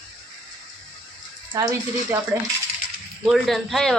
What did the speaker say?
આવી જ રીતે આપણે ગોલ્ડન થાય.